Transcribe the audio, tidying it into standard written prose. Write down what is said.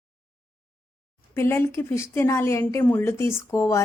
పిల్లలకి ఫిష్ తినాలి అంటే ముళ్ళు తీసుకోవాలి.